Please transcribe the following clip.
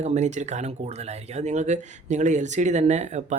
Company ഇച്ചിരി കനം കൂടുതലായിരിക്കും. അത് നിങ്ങൾ LCD തന്നെ.